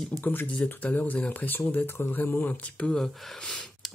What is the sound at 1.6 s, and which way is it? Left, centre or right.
Speech, left.